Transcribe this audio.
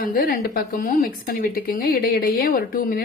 வந்து ரெண்டு பக்கமும் மிக்ஸ் பண்ணி விட்டுக்குங்க. இடையிடையே ஒரு 2 மினிட்ஸ்.